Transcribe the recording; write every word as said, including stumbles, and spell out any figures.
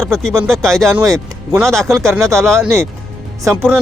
प्रतिबंधक कायद्यान्वये गुन्हा दाखल करण्यात आल्याने संपूर्ण.